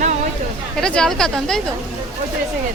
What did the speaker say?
এটা জাল কাতান, তাই তো?